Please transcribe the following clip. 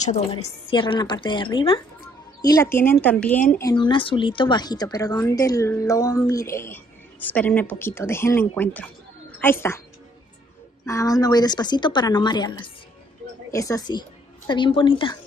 $8. Cierran la parte de arriba. Y la tienen también en un azulito bajito. Pero ¿dónde lo miré? Espérenme poquito, déjenle encuentro. Ahí está. Nada más me voy despacito para no marearlas. Es así. Está bien bonita.